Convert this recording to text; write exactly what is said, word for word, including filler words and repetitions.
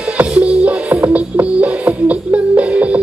ไม่ยากสักนิดไม่ยากสักนิดมามามา